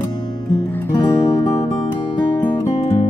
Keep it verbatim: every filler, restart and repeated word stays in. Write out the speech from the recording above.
(no speech)